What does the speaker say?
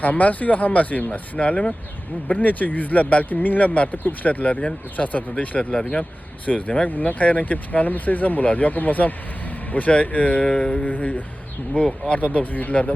Hammasi yo hammasi emas, tushunarlimi? Bu bir necha yuzlab, balki minglab marta ko'p ishlatiladigan, chastotada ishlatiladigan so'z. Demak, bundan qayerdan kelib chiqqanini bilsangiz ham bo'ladi. Yoki bo'lmasam o'sha bu ortodoks yurtlarda.